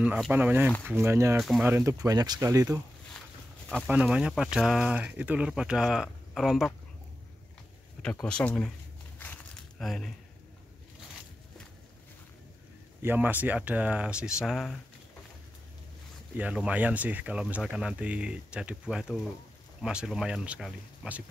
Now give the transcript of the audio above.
Apa namanya, yang bunganya kemarin tuh banyak sekali itu, apa namanya, pada itu lur, pada rontok, pada gosong ini. Nah ini ya masih ada sisa ya, lumayan sih kalau misalkan nanti jadi buah itu masih lumayan sekali, masih.